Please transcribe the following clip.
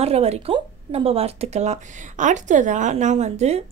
வரைக்கும் நம்ம வறுத்துக்கலாம். அடுத்ததாக நான் வந்து